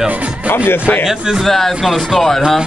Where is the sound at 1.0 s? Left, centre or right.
Centre.